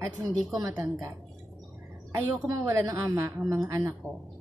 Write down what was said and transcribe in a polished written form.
At hindi ko matanggap. Ayoko mawala ng ama ang mga anak ko.